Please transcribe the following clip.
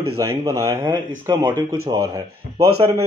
Design बनाया है इसका मोटिव कुछ और है। बहुत सारे।